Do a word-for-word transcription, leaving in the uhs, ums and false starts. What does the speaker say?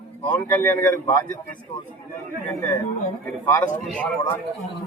పవన్ కళ్యాణ్ గారి బాధ్యత తీసుకోవాల్సింది, ఎందుకంటే మీరు ఫారెస్ట్ మినిస్టర్ కూడా.